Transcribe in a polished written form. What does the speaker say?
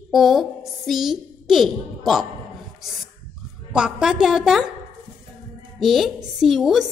COCK, cock. Cock का क्या होता? ये COCK।